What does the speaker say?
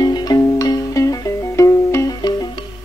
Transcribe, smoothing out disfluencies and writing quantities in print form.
(no speech)